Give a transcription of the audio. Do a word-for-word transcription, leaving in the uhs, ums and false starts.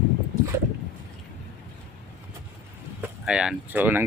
Ayan. So, nang